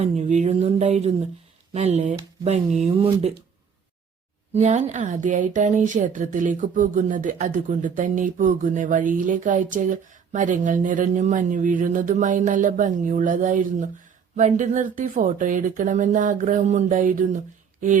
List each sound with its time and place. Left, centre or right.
0.0 s speech: right
4.5 s speech: right